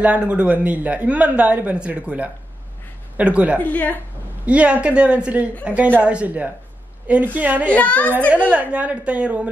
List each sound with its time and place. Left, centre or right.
0.0 s speech: centre
3.5 s a woman's voice: centre
4.5 s a woman's voice: centre
7.7 s a woman's voice: centre
8.3 s speech: centre